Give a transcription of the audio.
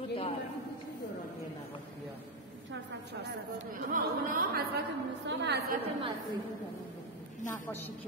داره. چه دورانی نقاشی ها؟ 400 سال. اونا حضرت موسی و حضرت مسیح. نقاشی.